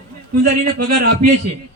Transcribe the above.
પૂજારીને પગાર આપીએ છીએ.